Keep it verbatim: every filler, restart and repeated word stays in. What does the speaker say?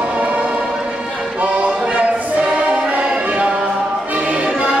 Od veselja.